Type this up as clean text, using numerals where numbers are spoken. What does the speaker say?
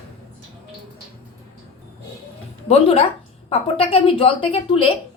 বন্ধুরা, পাঁপড়টাকে আমি জল থেকে তুলে